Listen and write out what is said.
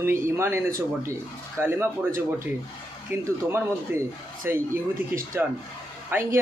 তুমি ঈমান এনেছো বটে, কালিমা পড়েছো বটে, কিন্তু তোমার মধ্যে সেই ইহুদি খ্রিস্টান।